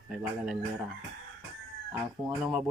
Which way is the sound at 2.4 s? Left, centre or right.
Centre.